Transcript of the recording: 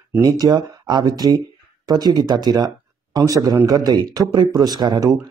नृत्य, आवृत्ति प्रतियोगितातिर अंशग्रहण गर्दै थुप्रै पुरस्कारहरू।